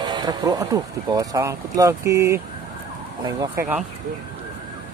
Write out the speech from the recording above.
Trek bro, aduh di bawah sangkut lagi. Nengok Kang.